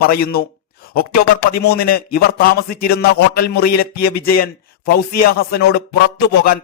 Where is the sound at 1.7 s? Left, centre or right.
Left.